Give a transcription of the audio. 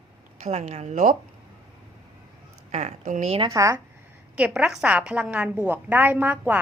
พลังงานลบ ตรงนี้นะคะ เก็บรักษาพลังงานบวกได้มากกว่า